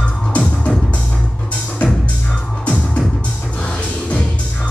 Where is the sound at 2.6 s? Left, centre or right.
Left.